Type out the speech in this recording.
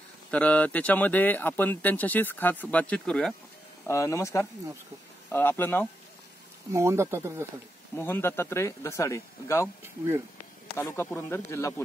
तर त्याच्यामध्ये आपण त्यांच्याशीच खास बातचीत करूया. नमस्कार. नमस्कार. आपलं नाव? मोहन दत्तात्रय दसाडे. मोहन दत्तात्रय दसाडे, गाव वीर, तालुका पुरंदर, जिल्हा पुणे.